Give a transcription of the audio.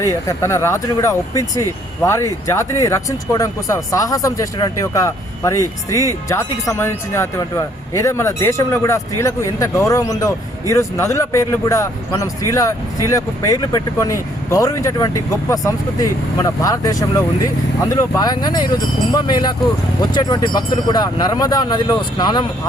తన రాజుని కూడా ఒప్పించి వారి జాతిని రక్షించుకోవడం కోసం సాహసం చేసినటువంటి ఒక మరి స్త్రీ జాతికి సంబంధించినటువంటి ఏదో మన దేశంలో కూడా స్త్రీలకు ఎంత గౌరవం ఉందో ఈరోజు నదుల పేర్లు కూడా మనం స్త్రీలకు పేర్లు పెట్టుకొని గౌరవించేటువంటి గొప్ప సంస్కృతి మన భారతదేశంలో ఉంది. అందులో భాగంగానే ఈరోజు కుంభమేళాకు వచ్చేటువంటి భక్తులు కూడా నర్మదా నదిలో స్నానం.